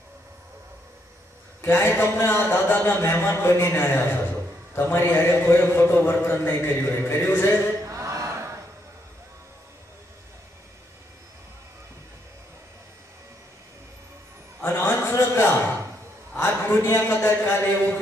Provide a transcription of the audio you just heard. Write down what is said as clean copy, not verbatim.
ક્યાંય તમને આ દાદાના મહેમાન બનીને આવ્યા છો, તમારી હારે કોઈ ખોટું વર્તન નહીં કર્યું હોય, કર્યું છે? અને અંધશ્રદ્ધા, આ દુનિયા કદાચ કાલે એવું.